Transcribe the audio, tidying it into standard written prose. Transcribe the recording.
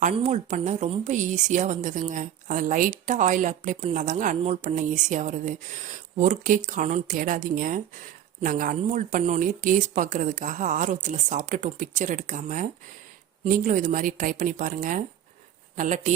Unmould பண்ண ரொம்ப ஈஸியாக வந்ததுங்க. அதை லைட்டாக ஆயில் அப்ளை பண்ணாதாங்க அன்மோல்ட் பண்ண ஈஸியாக வருது. ஒரு கேக் காணும்னு தேடாதீங்க. நாங்கள் அன்மோல்ட் பண்ணோன்னே டேஸ்ட் பார்க்குறதுக்காக ஆர்வத்தில் சாப்பிட்டுட்டோம், பிக்சர் எடுக்காமல். நீங்களும் இது மாதிரி ட்ரை பண்ணி பாருங்கள். நல்லா.